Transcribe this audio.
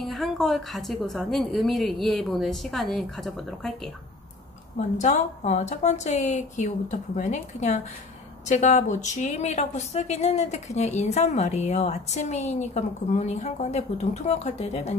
한 걸 가지고서는 의미를 이해해보는 시간을 가져보도록 할게요. 먼저 첫 번째 기호부터 보면은 그냥 제가 뭐 GM이라고 쓰긴 했는데 그냥 인사말이에요. 아침이니까 뭐 good morning 한 건데 보통 통역할 때는.